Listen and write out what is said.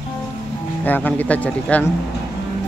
Yang akan kita jadikan.